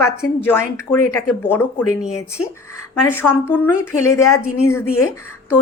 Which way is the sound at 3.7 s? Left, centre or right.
Left.